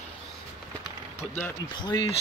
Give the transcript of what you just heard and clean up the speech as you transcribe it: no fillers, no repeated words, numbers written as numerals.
Put that in place.